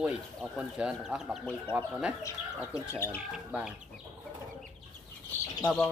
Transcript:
អរគុណច្រើនទាំងអស់11គ្រាប់បងណាអរគុណច្រើនបាទ។ បាទបង។